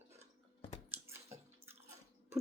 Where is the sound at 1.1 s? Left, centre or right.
Centre.